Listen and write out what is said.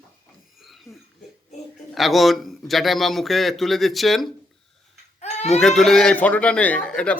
এখন জ্যাঠাইমা মুখে তুলে দিচ্ছেন, মুখে তুলে এই ফটোটা নে, এটা।